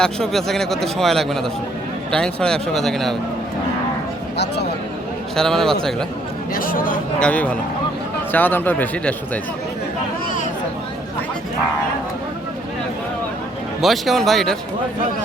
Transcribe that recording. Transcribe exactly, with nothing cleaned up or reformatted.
একশো বেচা কিনা করতে সময় লাগবে না দর্শক, টাইম ছাড়া একশো বেচা কিনা হবে। সারা মানে বাচ্চাগুলো গাভি ভালো, চা দামটা বেশি, দেড়শো চাইছি। বয়স কেমন ভাই এটার?